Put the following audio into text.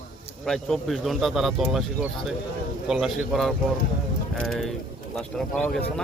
প্রায় 24 ঘন্টা তারা তল্লাশি করছে। তল্লাশি করার পর এই লাশটা পাওয়া গেছে না।